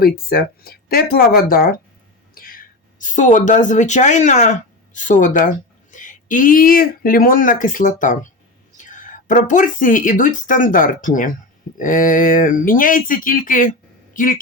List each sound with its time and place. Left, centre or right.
0.0 s speech: left